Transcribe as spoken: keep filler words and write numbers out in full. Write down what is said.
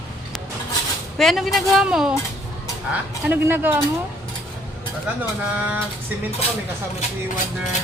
Kuya, ano ginagawa mo? Ha? Ano ginagawa mo? Pag ano, nagsimento kami kasama si Wonder.